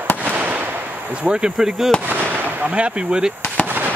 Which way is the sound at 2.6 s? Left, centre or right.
Right.